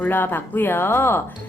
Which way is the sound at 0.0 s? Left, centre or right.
Left.